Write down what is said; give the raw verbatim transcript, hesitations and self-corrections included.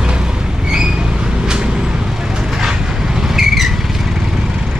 (no speech)